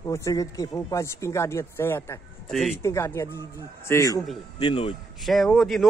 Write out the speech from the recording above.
Ou seja, de que for, com as espingardinhas certas. Essas espingardinhas de chumbinho. De noite. Chegou de noite.